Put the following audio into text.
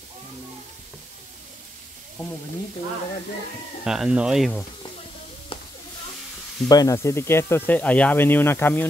¿Cómo veniste? Voy a grabar yo. Ah, no, hijo. Bueno, así de que esto se... Allá ha venido una camioneta.